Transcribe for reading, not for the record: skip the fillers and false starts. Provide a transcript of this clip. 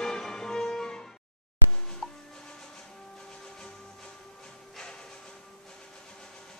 (no speech)